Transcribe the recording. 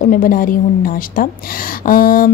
और मैं बना रही हूँ नाश्ता।